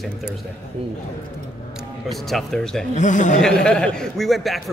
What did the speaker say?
Same Thursday. Ooh. It was a tough Thursday. We went back for.